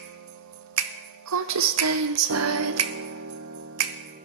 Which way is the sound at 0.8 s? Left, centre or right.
Right.